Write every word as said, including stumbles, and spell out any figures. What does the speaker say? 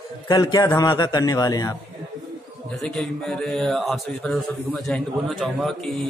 कल क्या धमाका करने वाले हैं आप? जैसे कि अभी मेरे आप सभी पहले तो सभी को मैं जय हिंद बोलना चाहूँगा कि।